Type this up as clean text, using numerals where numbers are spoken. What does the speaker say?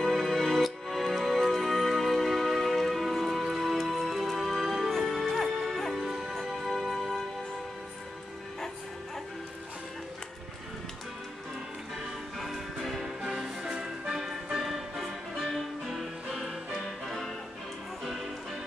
(no speech)